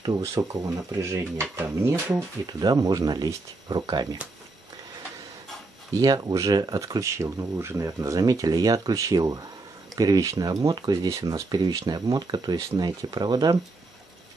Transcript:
Что высокого напряжения там нету, и туда можно лезть руками. Я уже отключил, ну вы уже, наверное, заметили, я отключил первичную обмотку. Здесь у нас первичная обмотка, то есть на эти провода.